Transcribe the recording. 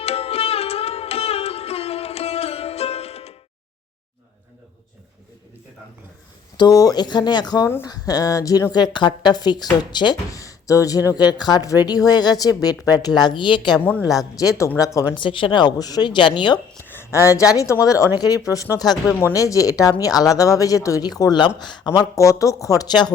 তো এখানে এখন ঝিনুকের খাটটা ফিক্স হচ্ছে। তো ঝিনুকের খাট রেডি হয়ে গেছে, বেড প্যাড লাগিয়ে কেমন লাগছে তোমরা কমেন্ট সেকশানে অবশ্যই জানিও। জানি তোমাদের অনেকেরই প্রশ্ন থাকবে মনে যে এটা আমি আলাদাভাবে যে তৈরি করলাম আমার কত খরচা।